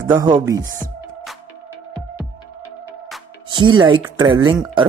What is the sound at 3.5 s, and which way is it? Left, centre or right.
Speech, centre.